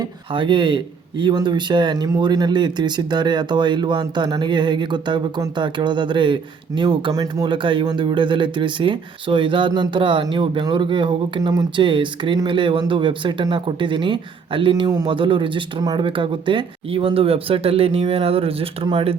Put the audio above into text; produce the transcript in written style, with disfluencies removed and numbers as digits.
ಹಾಗೆ ಈ ಒಂದು ವಿಷಯ ನಿಮ್ಮ ಊರಿನಲ್ಲಿ ತಿಳಿಸಿದ್ದಾರೆ ಅಥವಾ ಇಲ್ವಾ ಅಂತ ನನಗೆ ಹೇಗೆ ಗೊತ್ತಾಗಬೇಕು ಅಂತ ಕೇಳೋದಾದರೆ, ನೀವು ಕಮೆಂಟ್ ಮೂಲಕ ಈ ಒಂದು ವಿಡಿಯೋದಲ್ಲಿ ತಿಳಿಸಿ. ಸೊ ಇದಾದ ನಂತರ ನೀವು ಬೆಂಗಳೂರಿಗೆ ಹೋಗೋಕ್ಕಿಂತ ಮುಂಚೆ ಸ್ಕ್ರೀನ್ ಮೇಲೆ ಒಂದು ವೆಬ್ಸೈಟನ್ನು ಕೊಟ್ಟಿದ್ದೀನಿ. ಅಲ್ಲಿ ನೀವು ಮೊದಲು ರಿಜಿಸ್ಟರ್ ಮಾಡಬೇಕಾಗುತ್ತೆ. ಈ ಒಂದು ವೆಬ್ಸೈಟಲ್ಲಿ ನೀವೇನಾದರೂ ರಿಜಿಸ್ಟರ್ ಮಾಡಿ.